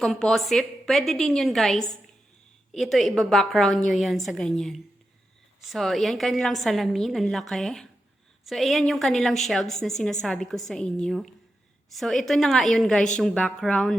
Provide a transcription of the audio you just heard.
Composite. Pwede din yun, guys. Ito, iba-background nyo yan sa ganyan. So, yan kanilang salamin. Ang laki. So, ayan yung kanilang shelves na sinasabi ko sa inyo. So, ito na nga yun, guys, yung background.